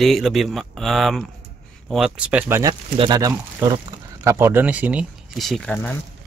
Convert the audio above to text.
Jadi lebih muat space banyak dan ada door cup holder di sini sisi kanan.